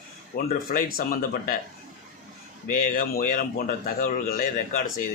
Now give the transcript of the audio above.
ஒன்று, ஃப்ளைட் சம்பந்தப்பட்ட வேகம், உயரம் போன்ற தகவல்களை ரெக்கார்டு செய்து.